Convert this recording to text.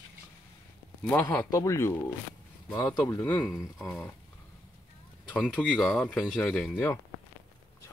마하 W. 마하 W는 전투기가 변신하게 되어 있네요.